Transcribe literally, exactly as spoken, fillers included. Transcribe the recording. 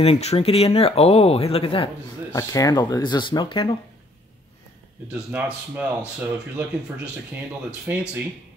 Anything trinkety in there? Oh, hey, look at that. What is this? A candle. Is it a smell candle? It does not smell. So if you're looking for just a candle that's fancy,